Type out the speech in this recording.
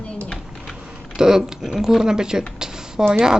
Nie. To górna będzie twoja, a